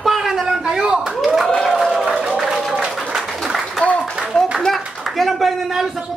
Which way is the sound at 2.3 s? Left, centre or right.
Centre.